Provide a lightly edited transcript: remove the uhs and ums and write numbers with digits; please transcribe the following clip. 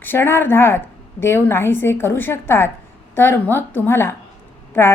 क्षणार्धात देव नाहीसे करू शकतात, तर मग तुम्हाला.